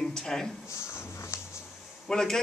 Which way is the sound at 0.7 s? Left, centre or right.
Left.